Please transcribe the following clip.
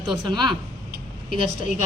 ತೋರ್ಸೋಣವಾ? ಇದಷ್ಟು ಈಗ.